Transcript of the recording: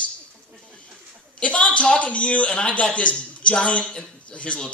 If I'm talking to you and I've got this giant, and here's a little